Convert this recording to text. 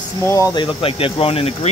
Small, they look like they're grown in a green.